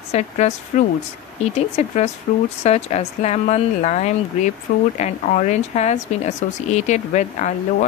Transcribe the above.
Citrus fruits. Eating citrus fruits such as lemon, lime, grapefruit, and orange has been associated with a lower